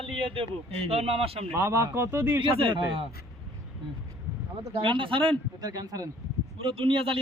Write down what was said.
জ্বালিয়ে দেবো তোর মামার সামনে। বাবা কতদিন সাথে ঠিক আছে? সাথে। গানটা ছাড়েন, গান ছাড়েন, পুরো দুনিয়া জ্বালিয়ে।